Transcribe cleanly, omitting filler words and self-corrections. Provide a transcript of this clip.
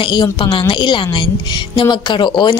Ng iyong pangangailangan na magkaroon.